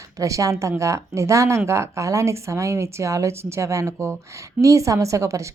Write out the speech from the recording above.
ప్రశాంతంగా నిదానంగా కాలానికి సమయం ఇచ్చి ఆలోచించావే అనుకో, నీ సమస్యకు పరిష్కారం.